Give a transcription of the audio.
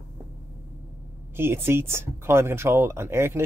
Heated seats, climate control and air conditioning.